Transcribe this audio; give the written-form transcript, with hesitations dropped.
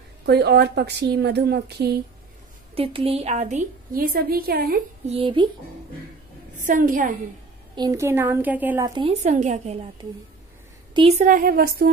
कोई और पक्षी, मधुमक्खी, तितली आदि, ये सभी क्या हैं? ये भी संज्ञा हैं। इनके नाम क्या कहलाते हैं? संज्ञा कहलाते हैं। तीसरा है वस्तुओं।